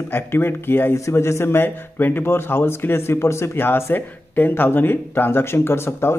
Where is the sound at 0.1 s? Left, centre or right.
Left.